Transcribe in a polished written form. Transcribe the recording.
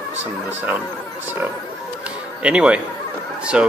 some of the sound. So anyway, so